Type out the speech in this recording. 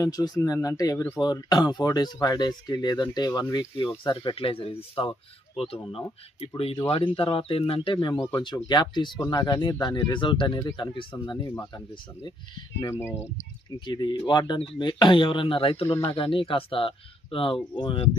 మేము చూసింది ఏంటంటే ఎవ్రీ 4 డేస్ 5 డేస్కి లేదంటే 1 వీక్కి ఒకసారి ఫెర్టిలైజర్ ఇస్తూ పోతూ ఉన్నాం. ఇప్పుడు ఇది వాడిన తర్వాత ఏంటంటే మేము కొంచెం గ్యాప్ తీసుకున్నా కానీ దాని రిజల్ట్ అనేది కనిపిస్తుందని మాకు అనిపిస్తుంది. మేము ఇంక ఇది వాడడానికి ఎవరైనా రైతులు ఉన్నా కానీ కాస్త.